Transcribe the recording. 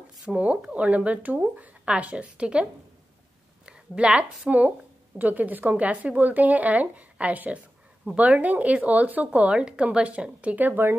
Smoke और number 2 ashes, ठीक है। ब्लैक स्मोक जो कि जिसको हम गैस भी बोलते हैं, and ashes. Burning is also called combustion, ठीक है।